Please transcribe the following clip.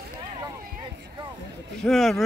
Sure.